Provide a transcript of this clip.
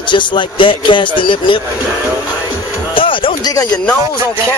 Just like that, cash the nip nip. Don't dig on your nose on camera.